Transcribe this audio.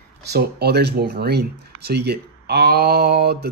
So, oh, there's Wolverine. So you get all the